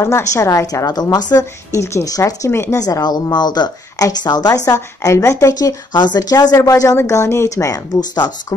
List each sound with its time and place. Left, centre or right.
0.0 s a woman's voice: left
1.3 s a woman's voice: left
2.5 s a woman's voice: left
2.8 s a woman's voice: left
4.6 s a woman's voice: left
8.0 s a woman's voice: left